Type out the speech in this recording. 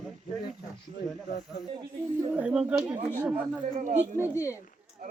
Gitmedim.